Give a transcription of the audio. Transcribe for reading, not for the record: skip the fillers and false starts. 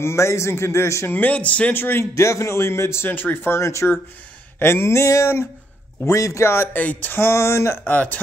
Amazing condition, mid-century, definitely mid-century furniture. And then we've got a ton